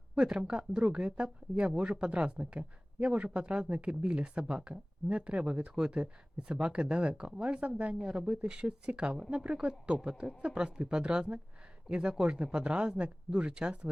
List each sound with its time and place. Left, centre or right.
0.2 s speech: centre